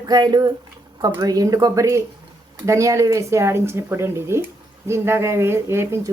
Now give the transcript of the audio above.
కాయలు, కొబ్బరి, ఎండు కొబ్బరి, ధనియాలు వేసి ఆడించిన పొడి అండి ఇది. దీని దాకా వేపించి.